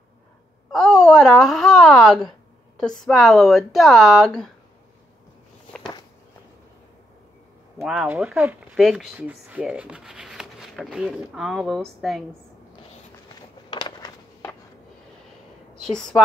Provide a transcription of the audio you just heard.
Oh, what a hog to swallow a dog. Wow, look how big she's getting from eating all those things. She swallowed.